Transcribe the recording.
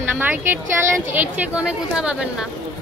না, market challenge, এর চেয়ে কমে কোথাও পাবেন না।